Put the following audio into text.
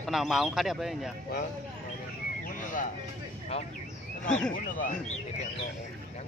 Con nào màu cũng khá đẹp đấy nhỉ. Vâng. Hả?